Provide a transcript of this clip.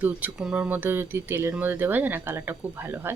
উচ্ছে কুমড়োর মধ্যে যদি তেলের মধ্যে দেওয়া যায় না, কালারটা খুব ভালো হয়।